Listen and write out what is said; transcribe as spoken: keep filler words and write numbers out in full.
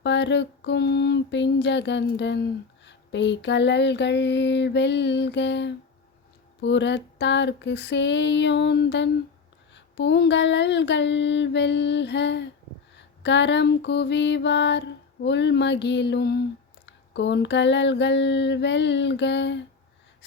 பருக்கும் பிஞ்சகந்தன் பெய்கழல்கள் வெல்க. புறத்தார்க்கு சேயோந்தன் பூங்கழல்கள் வெல்க. கரம் குவிவார் உள்மகிழும் கோன்கழல்கள் வெல்க.